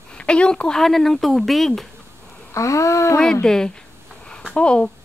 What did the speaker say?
Ay, yung kuhanan ng tubig. Ah. Pwede. Oo.